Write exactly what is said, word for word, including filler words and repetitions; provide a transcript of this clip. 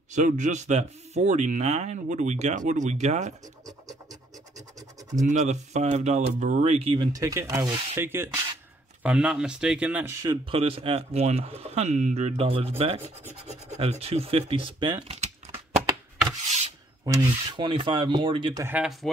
So just that forty-nine. What do we got? What do we got? Another five dollar break-even ticket. I will take it. If I'm not mistaken, that should put us at one hundred dollars back at a two fifty spent. We need twenty-five more to get to halfway.